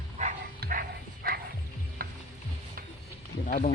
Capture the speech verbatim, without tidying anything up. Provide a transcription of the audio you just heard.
Yun, habang.